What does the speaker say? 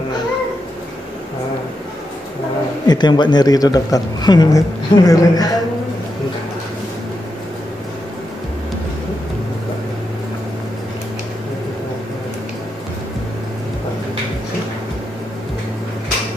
Itu yang buat nyeri itu, dokter. Nyeri.